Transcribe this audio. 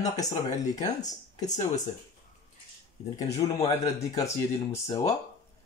ناقص 4 اللي كانت كتساوي صفر. إذا كنجيو للمعادله الديكارتيه ديال المستوى.